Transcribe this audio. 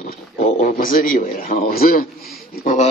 我不是立委了，我。